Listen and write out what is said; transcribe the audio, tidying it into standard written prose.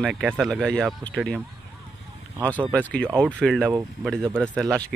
कैसा लगा ये आपको स्टेडियम? ख़ास तौर पर इसकी जो आउटफील्ड है वो बड़ी ज़बरदस्त है, लश।